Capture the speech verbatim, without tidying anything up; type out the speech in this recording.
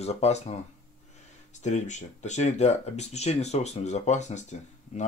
Безопасного стрельбища, точнее, для обеспечения собственной безопасности на.